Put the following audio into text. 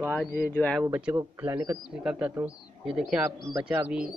तो आज जो है वो बच्चे को खिलाने का तरीका बताता हूँ। ये देखें आप, बच्चा अभी।